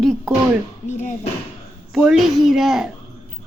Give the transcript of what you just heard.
குறிக்கோள். பொழிகிற.